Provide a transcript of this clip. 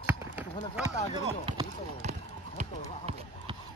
ꯆꯣꯡꯈꯠꯂꯛꯄ ꯇꯥꯈꯤꯕꯗꯣ ꯑꯗꯨ ꯇꯧꯔꯣ꯫ ꯊꯕꯛ ꯇꯧꯔꯒ ꯑꯍꯥꯟꯕꯗ꯫